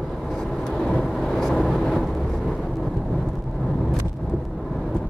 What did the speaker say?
(no speech)